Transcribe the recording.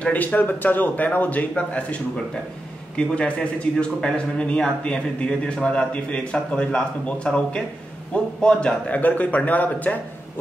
Traditional बच्चा जो होता है ना, वो जेईई प्रेप ऐसे शुरू करता है कि कुछ ऐसे ऐसे चीज़ें उसको पहले समझ में नहीं आती हैं, फिर धीरे धीरे समझ आती है, फिर एक साथ कवरेज लास्ट में बहुत सारा होके वो पहुंच जाता है। अगर कोई पढ़ने वाला बच्चा है।